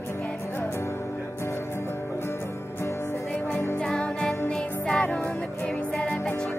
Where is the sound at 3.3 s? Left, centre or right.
Left.